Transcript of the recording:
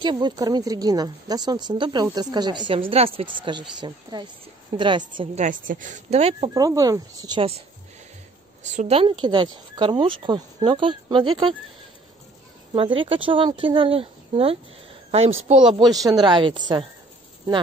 Будет кормить Регина. Да, солнце? Доброе утро, скажи всем. Здравствуйте, скажи всем. Здрасте. Здрасте, здрасте. Давай попробуем сейчас сюда накидать, в кормушку. Ну-ка, смотри-ка. Смотри-ка, что вам кинули. Да? А им с пола больше нравится.